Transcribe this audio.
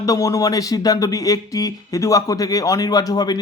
অনুমানের সিদ্ধান্তটি একটি হেতুবাক্য থেকে অনিবার্যভাবে।